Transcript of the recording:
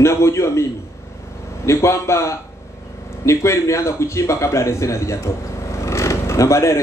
Ninavyojua mimi ni kwamba ni kweli mlianza kuchimba kabla leseni hazijatoka na baadaye.